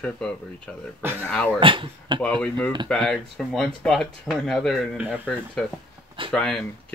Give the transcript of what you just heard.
Trip over each other for an hour while we moved bags from one spot to another in an effort to try and